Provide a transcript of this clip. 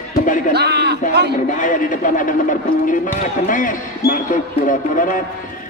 Kembalikan berbahaya di depan ada nomor punggung 5 Cemes masuk saudara-saudara.